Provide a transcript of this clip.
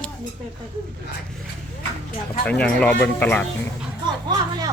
ครับไปยังรอเบิ่งตลาด